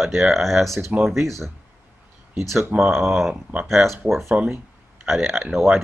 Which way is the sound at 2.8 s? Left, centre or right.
Centre.